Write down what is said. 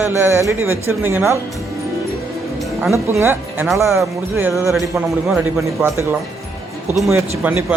LED வச்சுருந்தீங்கன்னா அனுப்புங்க. என்னால் முடிஞ்சது எதை எதை ரெடி பண்ண முடியுமோ ரெடி பண்ணி பார்த்துக்கலாம். புது முயற்சி பண்ணி.